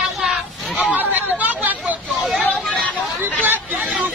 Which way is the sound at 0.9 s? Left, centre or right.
Right.